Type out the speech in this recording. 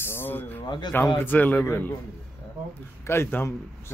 გამგრძელებელი. კაი.